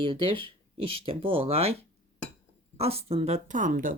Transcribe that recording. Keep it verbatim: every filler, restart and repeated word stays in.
Değildir. İşte bu olay aslında tam da.